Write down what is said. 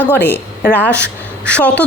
রাস শত।